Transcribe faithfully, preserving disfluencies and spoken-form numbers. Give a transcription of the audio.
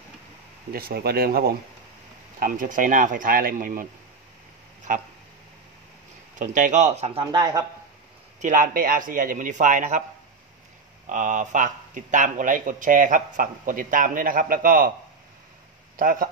มันจะสวยกว่าเดิมครับผม ทำชุดไฟหน้าไฟท้ายอะไรหมดหมด ครับ สนใจก็สั่งทำได้ครับ ที่ร้านเป้อาเซียอย่า Modify นะครับ ฝากติดตามกดไลค์กดแชร์ครับ ฝากกดติดตามด้วยนะครับ แล้วก็ ถ้า